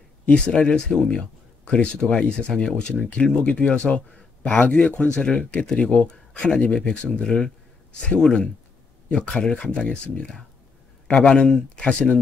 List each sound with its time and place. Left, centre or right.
0.3 s speech: centre